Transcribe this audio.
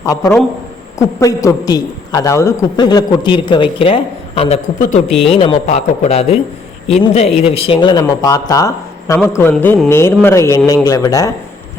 அப்புறம் குப்பை தொட்டி, அதாவது குப்பைகளை கொட்டியிருக்க வைக்கிற அந்த குப்பை தொட்டியையும் நம்ம பார்க்கக்கூடாது. இந்த விஷயங்களை நம்ம பார்த்தா நமக்கு வந்து நேர்மறை எண்ணங்களை விட.